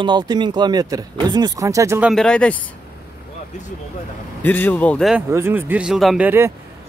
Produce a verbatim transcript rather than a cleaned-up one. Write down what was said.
Он алты миң километр. Өзүңүз канча жылдан бери айдайсыз? Бир жыл болду айдаган. Бир жыл болду, э? Өзүңүз бир жылдан бери.